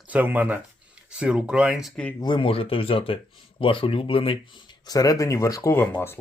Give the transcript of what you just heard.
Це в мене сир український. Ви можете взяти ваш улюблений. Всередині вершкове масло.